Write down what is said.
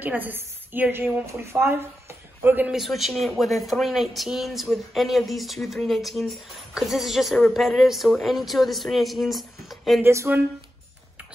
As this ERJ 145. We're going to be switching it with a 319s, with any of these two 319s, because this is just a repetitive. So any two of these 319s and this one.